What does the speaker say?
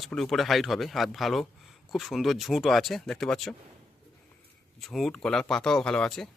ফুটের উপরে হাইট হবে। আর ভালো খুব সুন্দর ঝুঁটও আছে, দেখতে পাচ্ছ ঝুঁট, গলার পাতাও ভালো আছে।